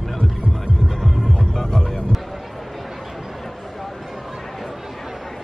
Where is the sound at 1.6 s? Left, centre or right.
Centre.